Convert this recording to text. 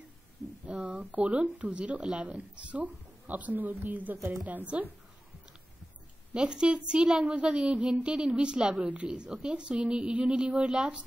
colon 2011. So option number B is the correct answer. Next is C language was invented in which laboratories? Okay, so Unilever Labs,